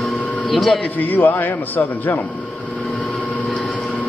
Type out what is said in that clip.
But lucky for you, I am a Southern gentleman.